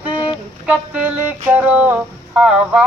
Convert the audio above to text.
قتل کرو۔